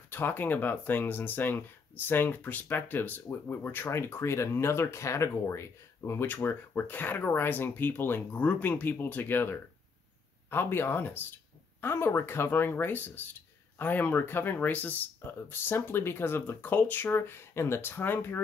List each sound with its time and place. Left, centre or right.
0.1 s speech: left